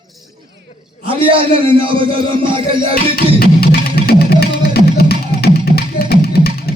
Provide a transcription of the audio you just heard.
அடியான அவசரமாக.